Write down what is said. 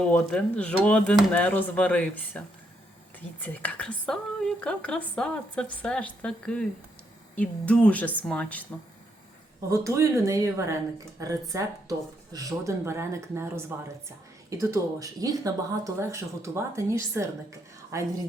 Жоден не розварився. Дивіться, яка краса, це все ж таки. І дуже смачно. Готую ліниві вареники. Рецепт топ. Жоден вареник не розвариться. І до того ж, їх набагато легше готувати, ніж сирники. А інгредієнти